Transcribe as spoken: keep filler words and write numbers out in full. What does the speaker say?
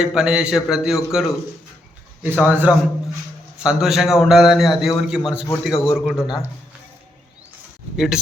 పనిచేసే ప్రతి ఒక్కరూ ఈ సంవత్సరం సంతోషంగా ఉండాలని ఆ దేవునికి మనస్ఫూర్తిగా కోరుకుంటున్నా. ఇటు.